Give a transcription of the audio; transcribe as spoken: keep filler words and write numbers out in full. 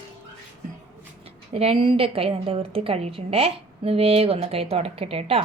രണ്ട് കൈ നല്ല വൃത്തി കഴുകിയിട്ടുണ്ടേ. ഒന്ന് വേഗം ഒന്ന് കൈ തുടക്കട്ടെ കേട്ടോ.